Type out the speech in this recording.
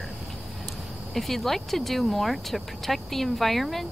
If you'd like to do more to protect the environment